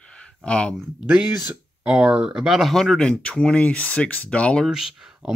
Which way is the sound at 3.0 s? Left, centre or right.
Left.